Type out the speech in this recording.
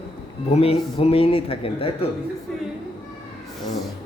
ভূমিহীনই থাকেন, তাই তো? জি। ও।